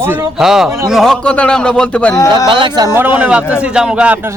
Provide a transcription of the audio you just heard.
হ্যাঁ। কোনো হক কথাটা আমরা বলতে পারি না। ভালো লাগছে, আমি মনে মনে ভাবতেছি যাবো গা আপনার।